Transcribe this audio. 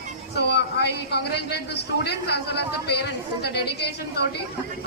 So I congratulate the students as well as the parents. ఇంత dedication తోటి.